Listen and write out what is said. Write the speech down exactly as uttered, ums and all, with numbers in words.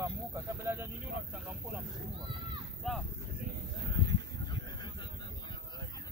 Amuka kabla hajanini unamchangamka unamshtua. Sawa?